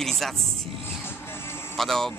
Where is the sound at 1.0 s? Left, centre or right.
Left.